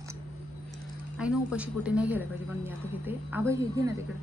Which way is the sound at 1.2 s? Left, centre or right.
Centre.